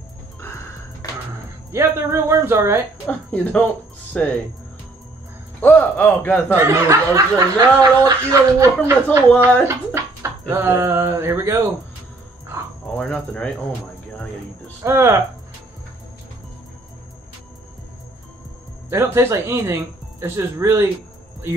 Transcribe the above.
Yeah, they're real worms, all right. You don't say. Oh, God, I thought it moved. I was like, no, I don't eat a worm that's alive. Here we go. All or nothing, right? Oh my God, I gotta eat this. They don't taste like anything. It's just really...